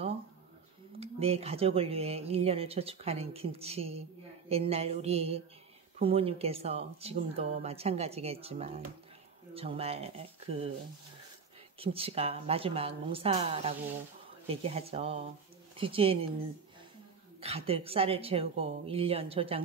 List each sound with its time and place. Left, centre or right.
0.9 s speech: right
11.8 s speech: centre
17.4 s speech: right